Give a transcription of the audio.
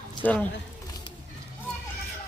চলো।